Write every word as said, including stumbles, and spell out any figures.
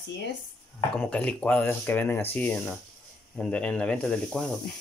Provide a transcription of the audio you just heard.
Así es. Como que es licuado de esos que venden así en la, en, en la venta del licuado.